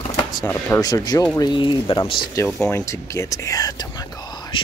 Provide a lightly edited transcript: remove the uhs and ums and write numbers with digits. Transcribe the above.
It's not a purse or jewelry, but I'm still going to get it. Oh my gosh.